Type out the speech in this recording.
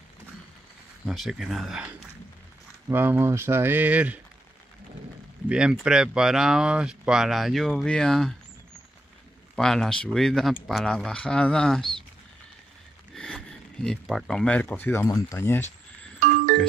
Así que nada, vamos a ir bien preparados para la lluvia, para la subida, para las bajadas y para comer cocido montañés, que